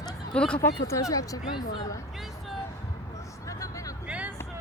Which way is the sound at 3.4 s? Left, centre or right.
Left.